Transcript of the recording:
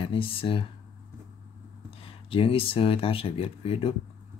X. Riêng x ta sẽ viết V đúp.